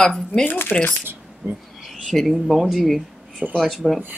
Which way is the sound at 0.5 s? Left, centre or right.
Left.